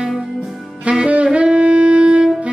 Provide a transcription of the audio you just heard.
(no speech)